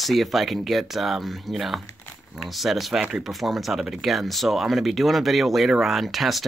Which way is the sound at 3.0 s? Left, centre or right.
Centre.